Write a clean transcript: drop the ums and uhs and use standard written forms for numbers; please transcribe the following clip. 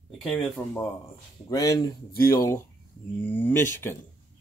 It came in from Grandville, Michigan.